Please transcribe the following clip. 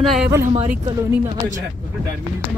आया हमारी कॉलोनी में आज।